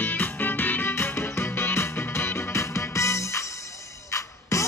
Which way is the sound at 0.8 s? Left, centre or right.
Left.